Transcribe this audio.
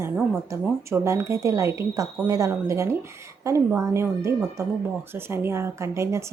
మొత్తము చూడడానికైతే లైటింగ్ తక్కువ మీద అలా ఉంది కానీ బాగానే ఉంది. మొత్తము బాక్సెస్ అన్ని ఆ కంటైనర్స్.